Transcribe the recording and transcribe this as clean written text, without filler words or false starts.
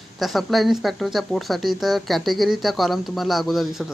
त्या सप्लाय इन्स्पेक्टरच्या पोस्टसाठी इथं कॅटेगरीच्या कॉलम तुम्हाला अगोदर दिसत.